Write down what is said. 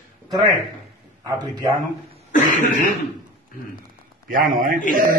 3, apri piano, mettili giù, piano, eh.